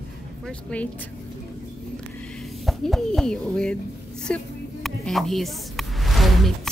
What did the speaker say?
First plate. Yee, with soup and his all meat.